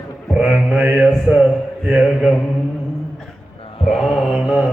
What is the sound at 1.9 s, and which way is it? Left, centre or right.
Mantra, centre.